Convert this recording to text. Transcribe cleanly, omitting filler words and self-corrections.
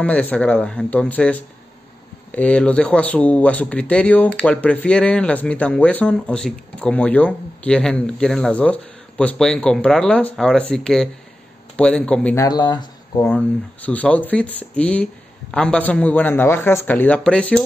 Me desagrada. Entonces los dejo a su criterio, cuál prefieren, la Smith & Wesson, o si como yo quieren las dos, pues pueden comprarlas. Ahora sí que pueden combinarlas con sus outfits y ambas son muy buenas navajas, calidad-precio.